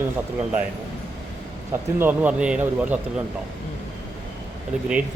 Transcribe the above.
ശത്രുക്കളുണ്ടായിരുന്നു. സത്യം തുറന്ന് പറഞ്ഞു കഴിഞ്ഞാൽ ഒരുപാട് ശത്രുക്കളുണ്ടാവും. അത് ഗ്രേറ്റ്.